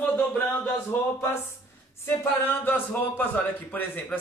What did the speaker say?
Vou dobrando as roupas, separando as roupas. Olha aqui, por exemplo,